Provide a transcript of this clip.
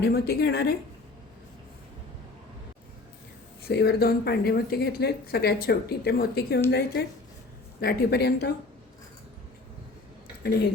मोती घेणार आहे. सुईवर दोन पांढरे मोती घेतलेत. सगळ्यात शेवटी ते मोती घेऊन जायचे गाठीपर्यंत. आणि हे.